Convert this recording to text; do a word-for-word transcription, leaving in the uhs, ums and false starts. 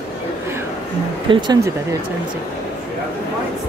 음, 별천지다, 별천지.